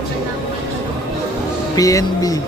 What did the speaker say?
PNB.